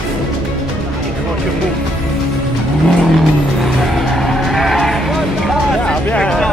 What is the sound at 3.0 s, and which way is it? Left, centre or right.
Livestock, centre.